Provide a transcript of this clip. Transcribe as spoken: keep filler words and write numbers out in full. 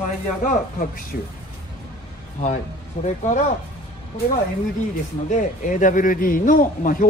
タイヤが各種。はい。それからこれがエムディーですのでエーダブリューディーの、まあ、標